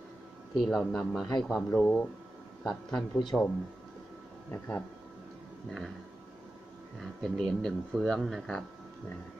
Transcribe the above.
ที่เรานำมาให้ความรู้กับท่านผู้ชม นะครับ นะ เป็นเหรียญหนึ่งเฟืองนะครับนะ